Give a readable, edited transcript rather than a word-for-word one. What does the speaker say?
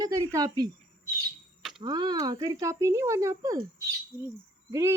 Kereta api. Ha, kereta api ni warna apa? Green. Green.